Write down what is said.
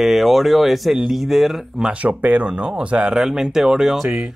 Oreo es el líder mashopero, ¿no? O sea, realmente Oreo. Sí.